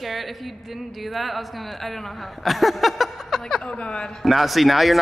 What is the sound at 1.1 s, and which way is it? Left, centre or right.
Speech, centre.